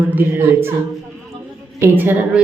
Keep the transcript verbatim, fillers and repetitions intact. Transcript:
মন্দির রয়েছে। এছাড়া রয়েছে।